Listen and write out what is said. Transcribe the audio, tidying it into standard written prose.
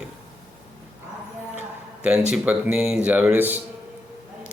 त्यांची पत्नी ज्यावेळेस.